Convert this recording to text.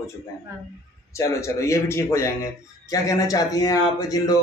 हो चुके हैं। हाँ। चलो चलो, ये भी ठीक हो जाएंगे। क्या कहना चाहती हैं आप जिन लोग?